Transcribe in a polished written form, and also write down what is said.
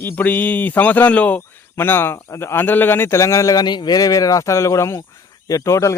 ఇప్పుడు ఈ సంవత్సరంలో మన ఆంధ్రలో కానీ తెలంగాణలో కానీ వేరే వేరే రాష్ట్రాలలో కూడా టోటల్గా.